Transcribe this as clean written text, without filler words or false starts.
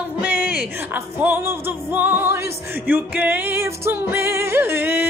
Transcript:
Me. I follow the voice you gave to me.